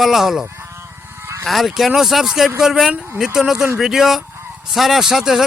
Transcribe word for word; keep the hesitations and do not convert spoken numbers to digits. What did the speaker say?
বলা হলো। আর কেন সাবস্ক্রাইব করবেন? নিত্য নতুন ভিডিও ছাড়ার সাথে সাথে।